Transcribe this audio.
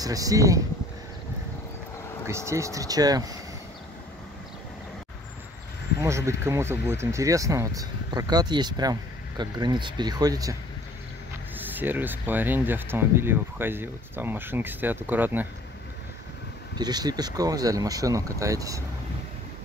С Россией. Гостей встречаем. Может быть, кому-то будет интересно. Вот прокат есть прям, как границу переходите. Сервис по аренде автомобилей в Абхазии. Вот там машинки стоят аккуратные. Перешли пешком, взяли машину, катаетесь.